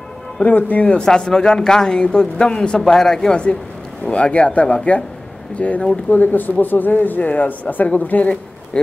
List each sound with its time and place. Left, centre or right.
0.4 s speech: left
0.8 s speech: left
4.0 s speech: left
6.0 s speech: left
8.7 s speech: left